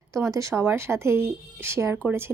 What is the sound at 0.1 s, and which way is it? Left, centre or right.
Speech, right.